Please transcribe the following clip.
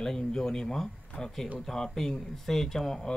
ឥឡូវខ្ញុំយកនេះមក OK ឧទាហរណ៍ពីសេចឹង។